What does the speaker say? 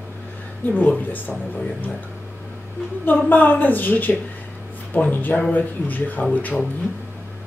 Nie było widać stanu wojennego. Normalne życie. W poniedziałek już jechały czołgi.